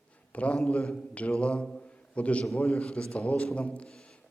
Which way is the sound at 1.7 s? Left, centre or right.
Left.